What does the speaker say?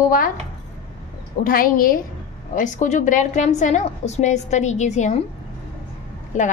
बार उठाएंगे और इसको जो ब्रेड क्रम्स है ना उसमें इस तरीके से हम लगा।